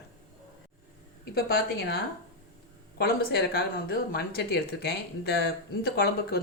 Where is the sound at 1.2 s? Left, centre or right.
Left.